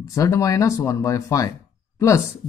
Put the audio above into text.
Z minus 1 by 5 plus.